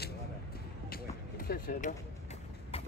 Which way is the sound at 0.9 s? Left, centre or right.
Left.